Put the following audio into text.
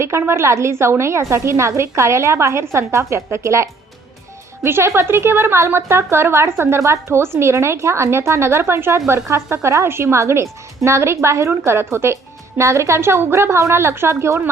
नागरिकांवर लादली जाऊ नये यासाठी नागरिक कार्यालयाबाहेर संताप व्यक्त केलाय. विषय पत्रिकेवर मालमत्ता कर वाढ संदर्भात ठोस निर्णय घ्या, अन्यथा नगरपंचायत बरखास्त करा अशी मागणीच नागरिक बाहेरून करत होते. नागरिकांच्या उग्र भावना लक्षात घेऊन.